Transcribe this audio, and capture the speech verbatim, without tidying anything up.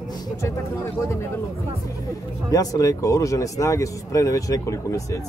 Početak nove godine je vrlo blizu. Ja sam rekao, oružane snage su spremne već nekoliko mjeseci.